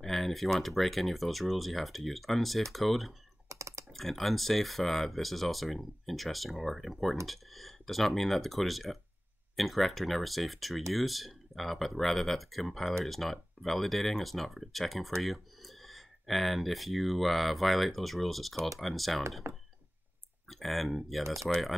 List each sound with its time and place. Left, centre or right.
0.0 s speech: centre
3.4 s computer keyboard: right
3.9 s speech: centre
19.4 s speech: right
20.4 s speech: centre